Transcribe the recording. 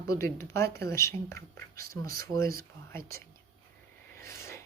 Будуть дбати лише про, припустимо, своє збагачення.